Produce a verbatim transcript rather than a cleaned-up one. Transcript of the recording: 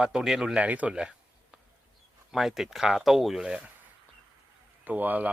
ตัวนี้รุนแรงที่สุดเลย ไม่ติดคาตู้อยู่เลยอะ ตัว